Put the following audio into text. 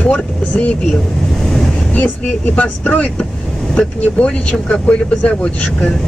Форд заявил: если и построят, так не более чем какой-либо заводишко.